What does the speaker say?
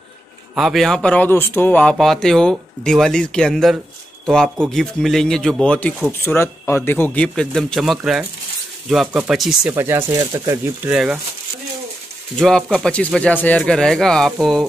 आप यहाँ पर आओ दोस्तों, आप आते हो दिवाली के अंदर तो आपको गिफ्ट मिलेंगे जो बहुत ही खूबसूरत। और देखो गिफ्ट एकदम चमक रहा है, जो आपका 25 से 50 हज़ार तक का गिफ्ट रहेगा, जो आपका 25-50 हज़ार का रहेगा। आप।